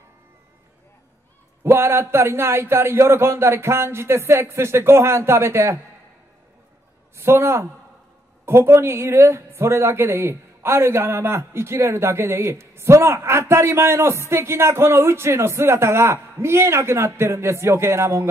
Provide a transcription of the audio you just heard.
笑ったり泣いたり喜んだり感じてセックスしてご飯食べて、そのここにいるそれだけでいい。あるがまま生きれるだけでいい。その当たり前の素敵なこの宇宙の姿が見えなくなってるんです、余計なもんが。